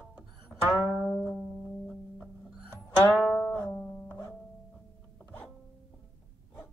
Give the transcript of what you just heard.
(no speech)